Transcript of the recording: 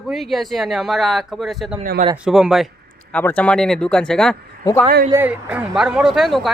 ભૂલી ગયા છે અને અમારા ખબર હશે તમને, અમારા શુભમભાઈ, આપણે ચમારડીની દુકાન છે. કાં હું કાંઈ લે મારું મોડું થાય ને હું.